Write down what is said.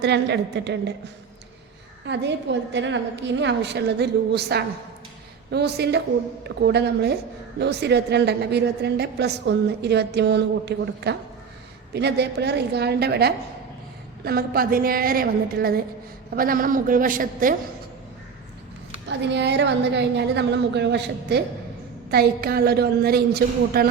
2 എടുത്തിട്ടുണ്ട്. അതേപോലെ തന്നെ നമുക്ക് ഇനി ആവശ്യമുള്ളത് ലൂസാണ്. ലൂസിന്റെ കൂടെ നമ്മൾ ലൂസ് 22 അല്ല, അപ്പോൾ 22 + 1 23 കൂട്ടി കൊടുക്കാം. പിന്നെ അതേപോലെ റിഗാളിന്റെ ഇവിടെ നമുക്ക് 17 വന്നിട്ടുള്ളത്. അപ്പോൾ നമ്മൾ മുകൾ വശത്ത് 17 വന്നു കഴിഞ്ഞാൽ നമ്മൾ മുകൾ വശത്ത് തയ്ക്കാനുള്ളൊരു 1.5 ഇഞ്ചും കൂട്ടണം.